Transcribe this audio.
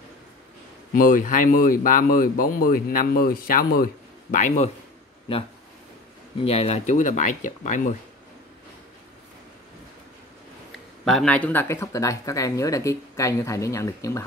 10, 20, 30, 40, 50, 60, 70. Rồi. Như vậy là chuối là 70. Bài hôm nay chúng ta kết thúc tại đây. Các em nhớ đăng ký kênh của thầy để nhận được những bài học.